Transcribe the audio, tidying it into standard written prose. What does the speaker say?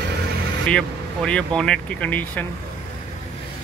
और ये बोनेट की कंडीशन।